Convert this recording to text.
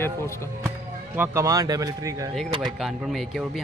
Air force का, वहाँ command है मिलिट्री का। देख रहे हो भाई कानपुर में एक ही और भी।